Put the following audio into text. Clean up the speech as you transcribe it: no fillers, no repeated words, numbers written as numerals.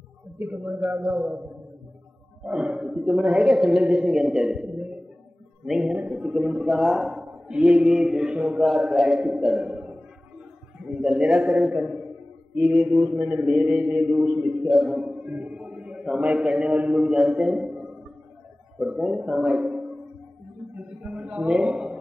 अतिक्रमण का अभाव। अतिक्रमण है क्या सम्यक दर्शन ज्ञान चारित्र नहीं है ना। अतिक्रमण कहा किए गए दोषों का प्रायश्चित करना, उनका निराकरण करना। किए गए दोष मैंने मेरे वे दोष मिथ्या गुण सामायिक करने वाले लोग जानते हैं, पढ़ते हैं सामायिक, इसमें।